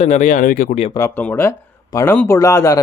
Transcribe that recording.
நிறைய அனுபவிக்கக்கூடிய பிராப்தமோட பணம் பொருளாதார.